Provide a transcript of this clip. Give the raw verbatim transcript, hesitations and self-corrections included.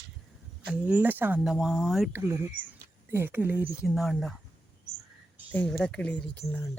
നല്ല ശാന്തമായിട്ടുള്ളൊരു ദേ കിളിയിരിക്കുന്ന കണ്ടോ, ദേ ഇവിടെ കിളിയിരിക്കുന്ന കണ്ടോ.